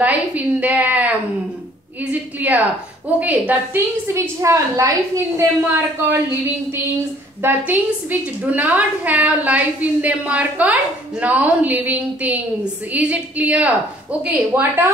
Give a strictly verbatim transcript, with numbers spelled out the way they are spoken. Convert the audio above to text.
Life in them. Is it clear? Okay, the things which have life in them are called living things. The things which do not have life in them are called non-living things. Is it clear? Okay, what are